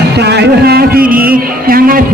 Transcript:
Charuhasini.